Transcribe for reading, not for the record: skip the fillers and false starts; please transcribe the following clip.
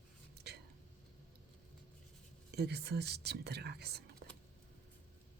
여기서 지침 들어가겠습니다.